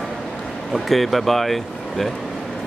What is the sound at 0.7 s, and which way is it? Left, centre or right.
Speech, centre.